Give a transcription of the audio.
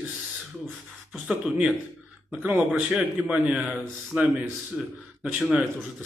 В пустоту нет. На канал обращают внимание, с нами начинают уже, так